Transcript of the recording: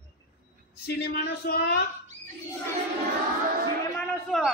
Sini mano so? Sini mano so?